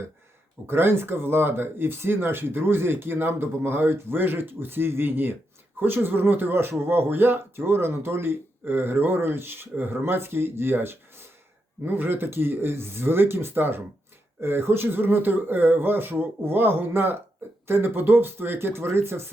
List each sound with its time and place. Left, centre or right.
0.7 s speech: right